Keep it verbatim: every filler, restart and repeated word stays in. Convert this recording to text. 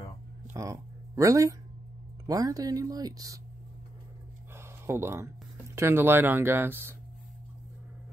Oh, really? Why aren't there any lights? Hold on. Turn the light on, guys.